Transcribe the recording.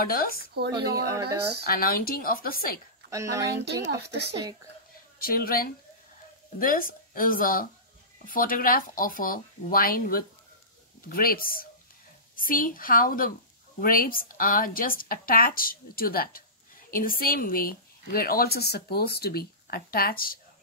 Orders, Holy orders, anointing of the sick. Anointing of the sick. Children, this is a photograph of a vine with grapes. See how the grapes are just attached to that. In the same way, we are also supposed to be attached.